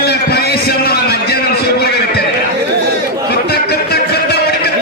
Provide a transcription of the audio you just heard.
పాయసం మన మధ్యాహ్నం సూపర్ గా పెట్టారు. కొత్త కొత్త కొత్త.